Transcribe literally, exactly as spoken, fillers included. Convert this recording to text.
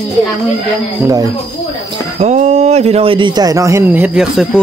ล้างมือเดียว ได้ โอ้ยพี่น้องเอ้ยดีใจเนาะเห็นเฮ็ดเวียกช่วยปู่